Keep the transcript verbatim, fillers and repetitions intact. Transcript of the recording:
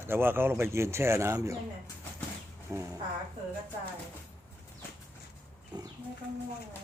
แต่ว่าเขาลงไปยืนแช่น้ำอยู่ นั่นไง อืม ขาเขอกระจาย ไม่ต้องง่วงนะ